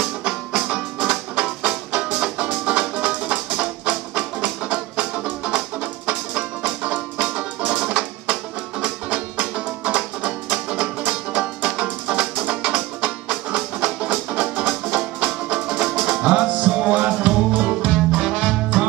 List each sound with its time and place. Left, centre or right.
0.2 s music: centre